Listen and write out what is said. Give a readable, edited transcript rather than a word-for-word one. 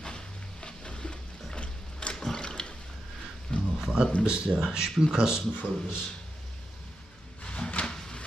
Noch warten, bis der Spülkasten voll ist.